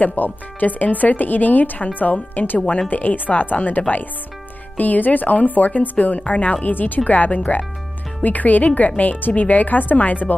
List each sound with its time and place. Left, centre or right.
0.0 s speech: left
2.3 s speech: left
2.9 s speech: left
4.7 s speech: left
6.6 s speech: left
7.1 s speech: left